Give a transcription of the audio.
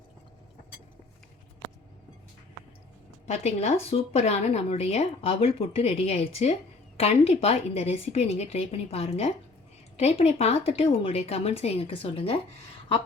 பார்த்தீங்களா, சூப்பரான நம்மளுடைய அவல் புட்டு ரெடி ஆயிடுச்சு. கண்டிப்பாக இந்த ரெசிபியை நீங்கள் ட்ரை பண்ணி பாருங்கள். ட்ரை பண்ணி பார்த்துட்டு உங்களுடைய கமெண்ட்ஸை எங்களுக்கு சொல்லுங்கள்.